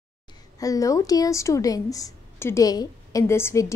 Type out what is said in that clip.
Hello dear students, today in this video